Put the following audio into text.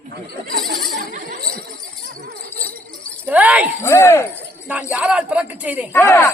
நான் யாரால் பிறக்க செய்தேன்?